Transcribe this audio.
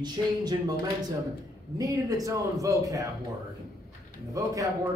Change in momentum needed its own vocab word. And the vocab word